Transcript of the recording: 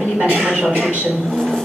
Back to my short fiction.